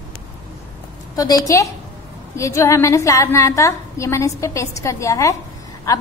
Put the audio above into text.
तो देखिए ये जो है मैंने फ्लावर बनाया था, ये मैंने इस पे पेस्ट कर दिया है। अब